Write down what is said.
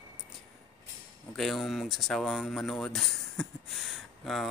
Huwag kayong magsasawang manood.